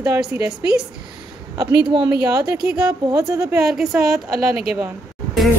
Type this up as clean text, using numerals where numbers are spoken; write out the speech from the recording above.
सी recipes. अपनी दुआओं में याद रखिएगा। बहुत ज़्यादा प्यार के साथ अल्लाह निगहबान।